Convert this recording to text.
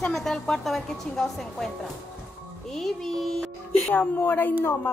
A meter al cuarto a ver qué chingados se encuentra. Ivy. Mi amor, ay no, mamá.